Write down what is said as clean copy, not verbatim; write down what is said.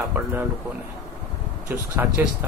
આપણના લોકોને જો સાચે જ.